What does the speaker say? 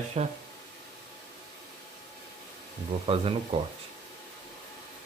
E vou fazendo o corte.